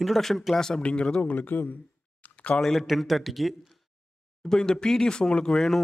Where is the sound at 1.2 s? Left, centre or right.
Left.